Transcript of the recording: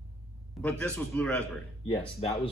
But this was blue raspberry. Yes, that was.